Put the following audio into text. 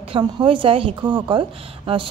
সক্ষম হৈ যায় শিশুসকল।